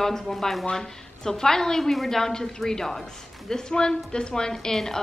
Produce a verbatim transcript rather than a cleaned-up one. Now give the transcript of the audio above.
Dogs one by one. So finally we were down to three dogs. This one, this one, and a